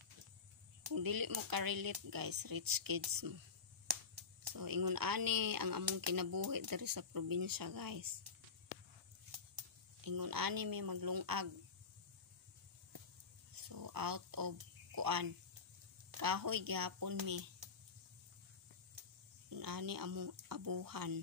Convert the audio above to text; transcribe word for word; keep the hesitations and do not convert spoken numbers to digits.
Kung dili mo ka-relate guys, rich kids mo. So ingon ani ang among kinabuhi diri sa probinsya guys. Ingon ani mi maglungag. So out of kuan, kahoy gihapon mi. Ingon ani among abuhan.